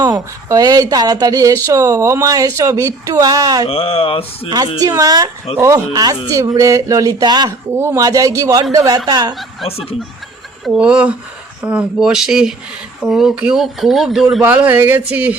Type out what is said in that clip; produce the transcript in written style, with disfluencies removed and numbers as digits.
এই তাড়াতাড়ি এসো, ও মা এসো, বিট্টু আয়। হ্যাঁ, আসছি। আসছি মা। ও আসছি রে ললিতা। ও মাজায় কি বড্ড ব্যথা। আসছো তুমি। ও বসি। ও কেউ খুব দুর্বল হয়ে গেছি।